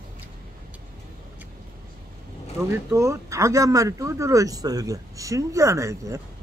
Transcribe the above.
여기 또 닭이 한 마리 또 들어있어. 여기 신기하네 이게.